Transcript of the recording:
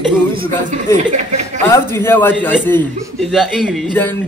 Go if you can speak. Hey, I have to hear what you are saying. Is that English? Then.